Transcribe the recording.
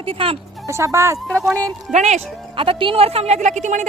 ती थांब. शाबास. इकडे कोण येईल? गणेश. आता 3 वर थांबल्या, तिला किती मणी?